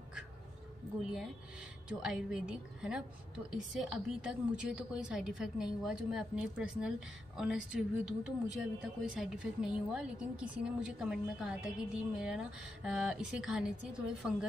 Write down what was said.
गोलियाँ हैं जो आयुर्वेदिक है ना, तो इससे अभी तक मुझे तो कोई साइड इफ़ेक्ट नहीं हुआ। जो मैं अपने personal honest review दूँ तो मुझे अभी तक कोई साइड इफ़ेक्ट नहीं हुआ। लेकिन किसी ने मुझे कमेंट में कहा था कि दी मेरा ना इसे खाने से थोड़े फंगस।